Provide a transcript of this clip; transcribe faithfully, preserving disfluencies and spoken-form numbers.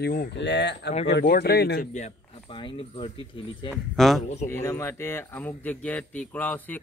એટલે આ ભરતી કારણ કે બોટ રહી ને. થયેલી છે બે, આ પાણીની ભરતી થયેલી છે ને. હા. એના માટે અમુક જગ્યાએ ટેકરો આવશે.